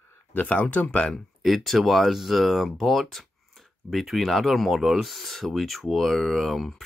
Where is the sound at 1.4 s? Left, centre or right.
Centre.